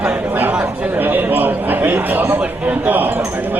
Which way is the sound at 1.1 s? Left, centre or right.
Right.